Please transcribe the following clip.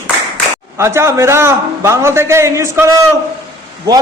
আচ্ছা মেয়েরা, বাংলা থেকে ইংলিশ করো।